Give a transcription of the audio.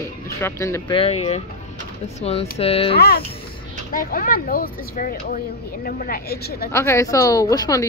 Disrupting the barrier. This one says, Like on my nose is very oily, and then when I itch it, like. Okay, so which one do